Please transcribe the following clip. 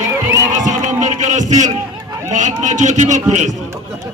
Doctor Babasaheb Ambedkar असतील, महात्मा ज्योतिबा फुले असतील.